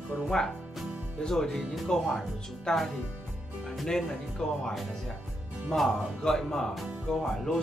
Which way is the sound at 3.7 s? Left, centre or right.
Centre.